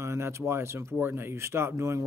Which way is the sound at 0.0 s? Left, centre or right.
Right.